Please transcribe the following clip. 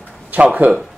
翘课。